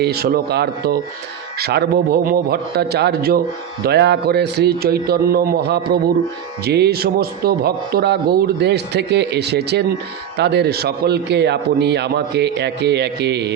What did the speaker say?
শ্লোকার্থ। সার্বভৌম ভট্টাচার্য, দয়া করে শ্রী চৈতন্য মহাপ্রভুর যে সমস্ত ভক্তরা গৌড় দেশ থেকে এসেছেন তাদের সকলকে আপনি আমাকে একে একে